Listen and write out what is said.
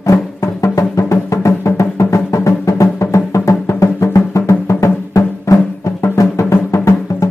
(no speech)